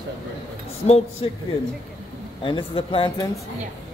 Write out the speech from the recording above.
Smoked chicken. And this is the plantains? Yeah.